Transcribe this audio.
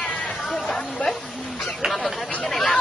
Mà mình phải biết cái này là.